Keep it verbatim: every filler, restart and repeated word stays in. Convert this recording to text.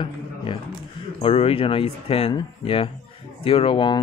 Yeah, original is ten. Yeah, zero one.